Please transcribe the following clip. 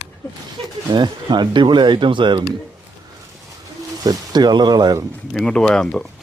അടിപൊളി ഐറ്റംസ് ആയിരുന്നു, സെറ്റ് കളറുകളായിരുന്നു. എങ്ങോട്ട് പോയാന്തോ.